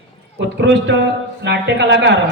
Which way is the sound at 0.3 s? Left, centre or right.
Right.